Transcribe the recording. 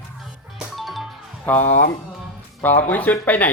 พร้อม พร้อมอุ้ยชุดไปไหน